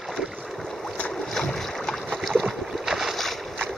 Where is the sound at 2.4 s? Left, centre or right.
Centre.